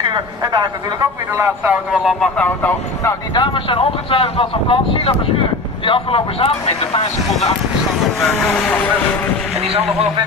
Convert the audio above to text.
En daar is natuurlijk ook weer de laatste auto, een landmachtauto. Nou, die dames zijn ongetwijfeld wat van plan. Sheila Verschuur, die afgelopen zaterdag met een paar seconden achterstand op Wilma van Meulen. En die zal nog wel verder.